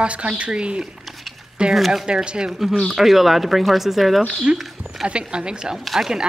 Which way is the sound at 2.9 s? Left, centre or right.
Centre.